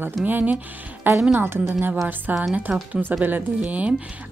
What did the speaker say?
Yəni əlimin altında nə varsa, nə tapdımsa belə deyim.